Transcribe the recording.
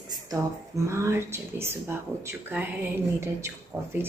6 मार्च, अभी सुबह हो चुका है। नीरज को कॉफ़ी।